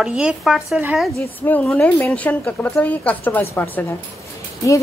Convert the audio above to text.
और ये एक पार्सल है जिसमें उन्होंने मेंशन, मतलब ये कस्टमाइज पार्सल है। ये।